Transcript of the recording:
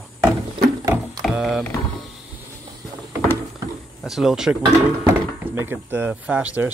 That's a little trick we do to make it faster.